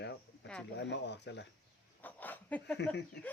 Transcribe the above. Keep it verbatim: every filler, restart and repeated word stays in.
แล้วปฏิร้อยมาออกซะละ